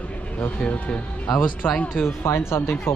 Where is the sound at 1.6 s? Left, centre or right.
Left.